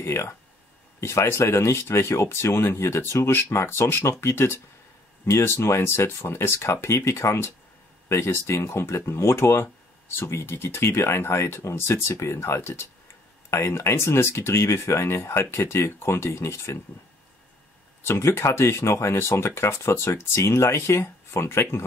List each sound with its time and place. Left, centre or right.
0.0 s speech: left
18.0 s speech: left